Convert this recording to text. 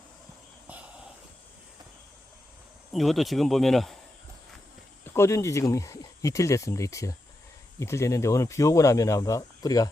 이것도 지금 보면은 꺼준 지 지금 이틀 됐습니다. 이틀 됐는데 오늘 비 오고 나면 아마 뿌리가